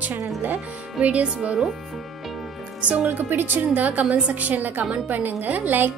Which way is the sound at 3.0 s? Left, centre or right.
Right.